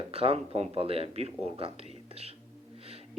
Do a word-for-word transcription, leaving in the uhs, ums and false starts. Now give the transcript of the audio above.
Kan pompalayan bir organ değildir.